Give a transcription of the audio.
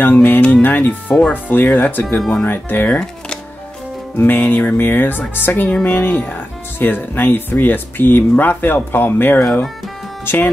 Young Manny, 94 Fleer. That's a good one right there. Manny Ramirez, like second year Manny. Yeah, he has a 93 SP. Rafael Palmeiro. Chan.